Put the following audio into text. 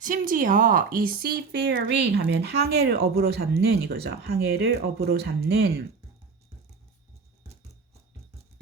심지어 이 seafaring 하면 항해를 업으로 삼는 이거죠. 항해를 업으로 삼는.